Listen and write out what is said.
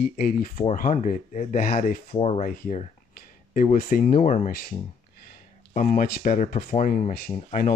E8400 that had a 4 right here. It was a newer machine, a much better performing machine. I no